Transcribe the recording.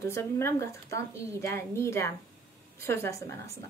Dözə bilmirəm, qatıqdan iyrənirəm. Söz əsli mənasında.